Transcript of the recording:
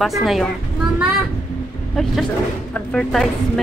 Bus ngayon. Mama. It's just advertisement.